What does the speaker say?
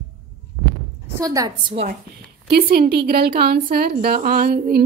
So that's why किस integral का answer, the